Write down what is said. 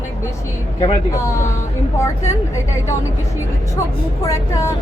অনেক বেশি ইম্পর্টেন্ট। এটা অনেক বেশি উৎসব মুখর একটা।